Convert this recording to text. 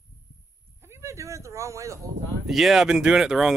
Have you been doing it the wrong way the whole time? Yeah, I've been doing it the wrong